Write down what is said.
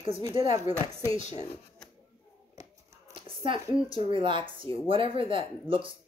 Because we did have relaxation. Something to relax you, whatever that looks.